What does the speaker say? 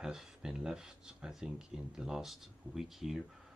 Have been left, I think, in the last week here.